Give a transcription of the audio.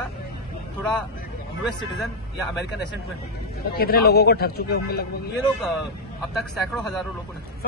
थोड़ा US citizen या American accent में हो। तो कितने लोगों को ठग चुके होंगे लगभग? ये लोग अब तक सैकड़ों हजारों लोगों को।